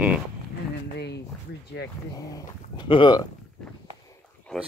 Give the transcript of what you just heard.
And then they rejected him.